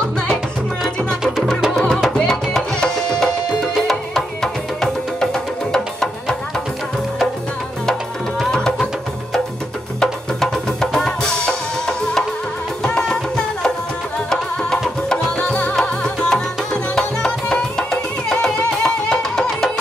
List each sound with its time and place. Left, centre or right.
1.2 s music: centre
8.5 s music: centre
10.4 s music: centre
12.8 s music: centre
15.4 s music: centre